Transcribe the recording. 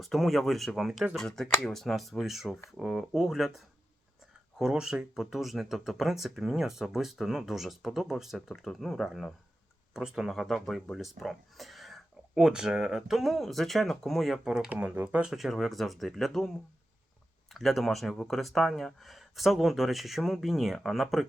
Тому я вирішив вам і тест. Такий ось у нас вийшов огляд. Хороший, потужний. Тобто, в принципі, мені особисто, ну, дуже сподобався. Тобто, ну, реально, просто нагадав Babyliss Pro. Отже, тому, звичайно, кому я порекомендую? В першу чергу, як завжди, для дому, для домашнього використання. В салон, до речі, чому б і ні? А, наприклад,